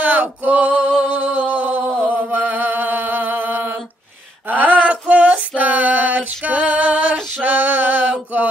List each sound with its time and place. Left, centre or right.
0.0 s male singing: right
1.0 s music: right
4.8 s a sound: right
5.6 s female singing: right
7.4 s male singing: right